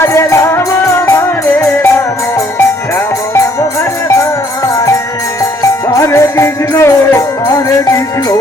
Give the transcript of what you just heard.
Hare Ram Hare Ram Ram Ram Hare Hare. Hare Krishna Hare Krishna.